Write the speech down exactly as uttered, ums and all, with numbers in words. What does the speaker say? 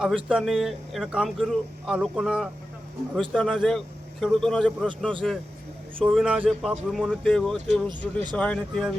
આ વિસ્તારની એણે કામ કર્યું. આ લોકોના, આ વિસ્તારના જે ખેડૂતોના જે પ્રશ્નો છે, સોવીના જે પાક વીમો નથી આવ્યો, અતિવૃષ્ટિની સહાય નથી આવી.